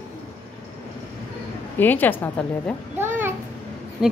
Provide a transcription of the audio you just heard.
ఏం చేస్తున్నావు తల్లి? అదే.